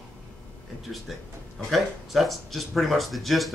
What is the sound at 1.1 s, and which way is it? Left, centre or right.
Speech, centre.